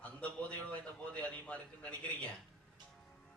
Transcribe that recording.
அந்த போதையோட இந்த போதை அதிகமா இருக்குன்னு நினைக்கிறீங்க?